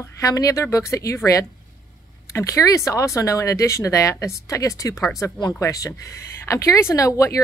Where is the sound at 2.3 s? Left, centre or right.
Left.